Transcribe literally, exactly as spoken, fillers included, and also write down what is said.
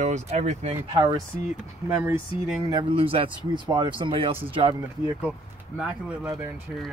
Everything, power seat, memory seating, never lose that sweet spot if somebody else is driving the vehicle. Immaculate leather interior.